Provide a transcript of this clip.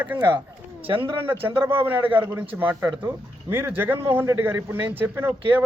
రకంగా చంద్రబాబు నాయుడు గారి గురించి మాట్లాడుతూ మీరు జగన్మోహన్ రెడ్డి గారు ఇప్పుడు నేను చెప్పిన కేవలం.